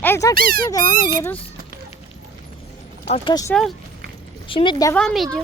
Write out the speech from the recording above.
Evet arkadaşlar, devam ediyoruz. Arkadaşlar, şimdi devam ediyoruz.